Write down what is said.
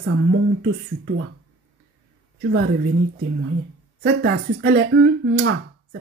Ça monte sur toi. Tu vas revenir témoigner. Cette astuce, elle est...